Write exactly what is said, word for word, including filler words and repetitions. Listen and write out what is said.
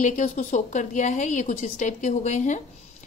लेके उसको सोक कर दिया है। ये कुछ इस टाइप के हो गए हैं।